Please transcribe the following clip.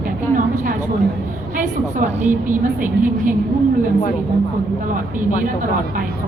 แก่พี่น้องประชาชน ให้สุขสวัสดีปีมะเสงเฮงเฮงรุ่งเรืองสิริมงคลตลอดปีนี้และตลอดไปขอ